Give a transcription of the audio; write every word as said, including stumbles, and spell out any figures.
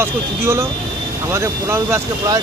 আজকে চুরি হলো আমাদের প্রণামী বাস্কে প্রায়।